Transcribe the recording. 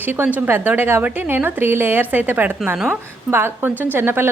కొంచెం పెద్దోడే కాబట్టి నేను 3 లేయర్స్ అయితే పెడుతున్నాను. బాగా కొంచెం చిన్నపిల్లలు.